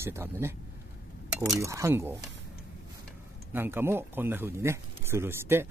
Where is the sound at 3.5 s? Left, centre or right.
Centre.